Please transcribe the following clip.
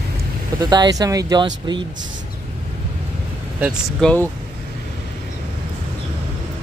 Punta tayo sa may Jones Bridge. Let's go.